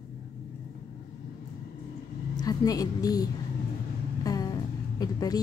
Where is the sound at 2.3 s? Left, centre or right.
Centre.